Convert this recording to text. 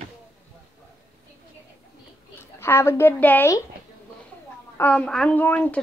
Have a good day. I'm going to